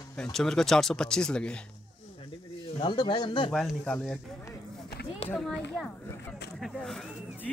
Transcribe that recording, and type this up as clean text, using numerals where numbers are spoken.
पेंचो मेरे को 425 लगे। डाल दो बैग अंदर, मोबाइल निकालो यार।